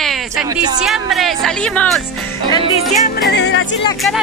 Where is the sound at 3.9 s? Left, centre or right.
Centre.